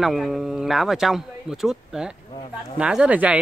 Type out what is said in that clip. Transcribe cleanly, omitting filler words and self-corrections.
Nòng ná vào trong một chút đấy. Ná rất là dày.